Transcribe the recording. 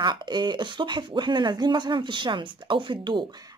الصبح وإحنا نازلين مثلا في الشمس أو في الضوء.